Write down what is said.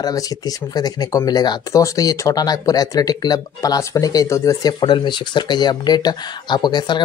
12:30 पर देखने को मिलेगा। तो दोस्तों ये छोटा नागपुर एथलेटिक क्लब पलासबनी के 2 दिवसीय फुटबॉल मैच का ये अपडेट आपको कैसा लगा?